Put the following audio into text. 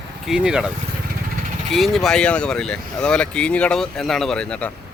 കീഞ്ഞുകടവ്, കീഞ്ഞ് പായുക എന്നൊക്കെ പറയില്ലേ, അതുപോലെ കീഞ്ഞുകടവ് എന്നാണ് പറയുന്നത് കേട്ടോ.